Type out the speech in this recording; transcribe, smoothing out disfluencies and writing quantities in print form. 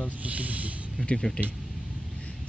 50-50. 50-50.